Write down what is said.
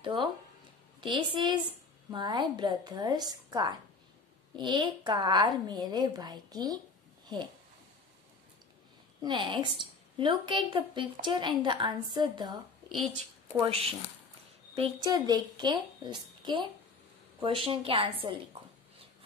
तो this is my brother's car. ये car मेरे भाई की है। Next, look at the picture and the answer the each question. Picture देख के उसके क्वेश्चन के आंसर लिखो।